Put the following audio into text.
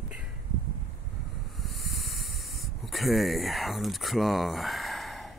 Okay, alles klar.